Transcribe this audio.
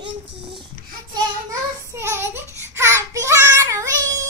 せーのせーで、ハッピーハロウィン。